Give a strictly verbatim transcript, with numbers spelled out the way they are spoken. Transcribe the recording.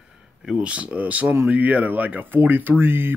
It was uh, something he had a, like a forty-three.